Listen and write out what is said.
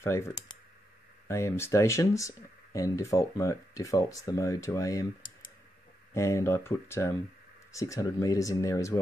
Favorite AM stations, and defaults the mode to AM, and I put 600 meters in there as well.